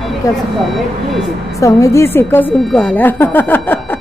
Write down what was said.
เกือบ 2 เมตร 20 2 เมตร 20ก็สูงกว่าแล้ว